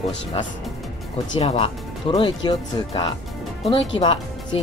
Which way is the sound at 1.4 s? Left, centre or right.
Left.